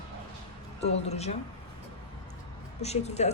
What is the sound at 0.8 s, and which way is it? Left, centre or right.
Speech, centre.